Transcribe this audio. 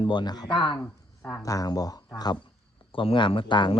บ่นะครับ ต่าง ต่าง ต่างบ่ ต่าง ครับ ความงามมันต่างเน